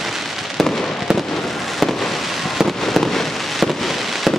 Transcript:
(no speech)